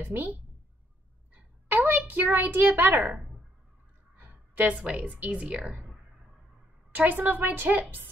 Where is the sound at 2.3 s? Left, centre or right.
Right.